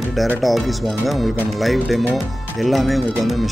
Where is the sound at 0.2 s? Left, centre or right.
Centre.